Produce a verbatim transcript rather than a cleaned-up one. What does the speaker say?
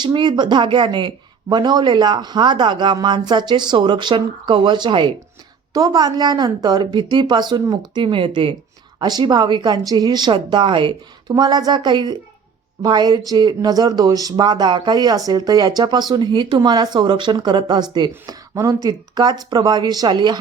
रेशमी धाग्याने बनवलेला हा धागा माणसाचे संरक्षण कवच आहे. तो बांधल्यानंतर भीतीपासून मुक्ती मिळते अशी भाविकांची ही श्रद्धा आहे. तुम्हाला जर काही बाहेरचे नजरदोष, बाधा काही असेल तर याच्यापासूनही तुम्हाला संरक्षण करत असते, म्हणून तितकाच प्रभावीशाली.